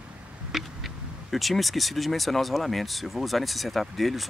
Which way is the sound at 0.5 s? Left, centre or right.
Centre.